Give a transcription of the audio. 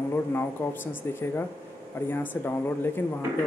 Download now का option दिखेगा और यहाँ से डाउनलोड, लेकिन वहाँ पे।